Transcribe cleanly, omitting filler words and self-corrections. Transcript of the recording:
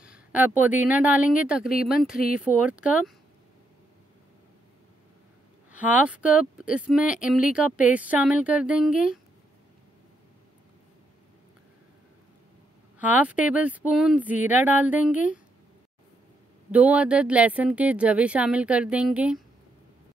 पुदीना डालेंगे तकरीबन 3/4 cup. Half cup इसमें इमली का पेस्ट शामिल कर देंगे। Half table spoon ज़ीरा डाल देंगे। 2 अदद लहसुन के जवे शामिल कर देंगे।